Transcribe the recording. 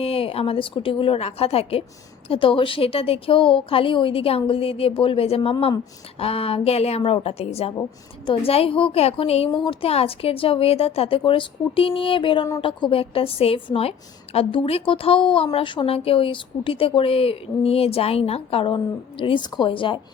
আমাদের স্কুটিগুলো রাখা থাকে, তো সেটা দেখেও ও খালি ওইদিকে আঙুল দিয়ে দিয়ে বলবে যে মাম্মাম গেলে আমরা ওটাতেই যাব। তো যাই হোক, এখন এই মুহূর্তে আজকের যা ওয়েদার তাতে করে স্কুটি নিয়ে বেরোনোটা খুব একটা সেফ নয়। আর দূরে কোথাও আমরা সোনাকে ওই স্কুটিতে করে নিয়ে যাই না, কারণ রিস্ক হয়ে যায়।